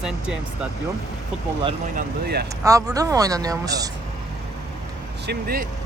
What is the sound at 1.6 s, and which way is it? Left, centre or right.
Speech, centre.